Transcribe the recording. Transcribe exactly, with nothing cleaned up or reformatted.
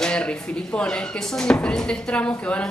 Berry, Filipone, que son diferentes tramos que van a